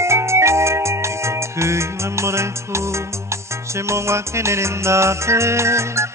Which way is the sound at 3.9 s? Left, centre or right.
Right.